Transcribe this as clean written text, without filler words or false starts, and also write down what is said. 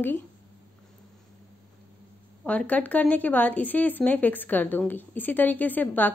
और कट करने के बाद इसे इसमें फिक्स कर दूंगी। इसी तरीके से बाकी।